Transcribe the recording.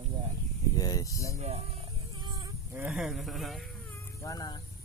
Yes. Mana?